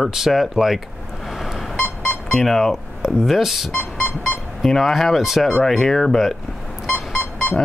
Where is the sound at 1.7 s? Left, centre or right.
Left.